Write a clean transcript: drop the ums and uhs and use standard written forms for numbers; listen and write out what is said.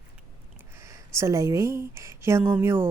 ဆက်လက်၍ ရန်ကုန်မြို့။